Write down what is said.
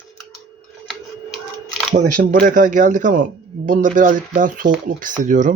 Bakın şimdi buraya kadar geldik ama bunda birazcık ben soğukluk hissediyorum.